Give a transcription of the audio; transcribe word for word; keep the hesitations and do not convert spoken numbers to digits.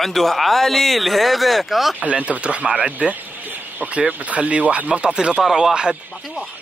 عنده عالي الهيبة. هلا انت بتروح مع العدة، okay، بتخليه واحد، ما بتعطي لطارق واحد. بعطيه واحد.